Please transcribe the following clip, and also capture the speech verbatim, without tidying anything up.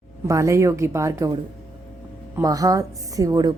బాలయోగి భార్గవుడు మహాశివుడు.